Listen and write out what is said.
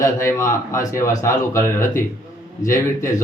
થાઈમાં આ સેવા ચાલુ કરેલ હતી. જેવી રીતે.